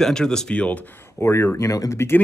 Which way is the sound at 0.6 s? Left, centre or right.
Left.